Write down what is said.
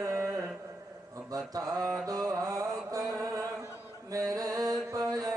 बता दो आकर मेरे।